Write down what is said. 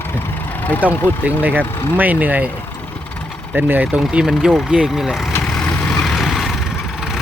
ไม่ต้องพูดถึงเลยครับ ไม่เหนื่อย แต่เหนื่อยตรงที่มันโยกเยกนี่แหละ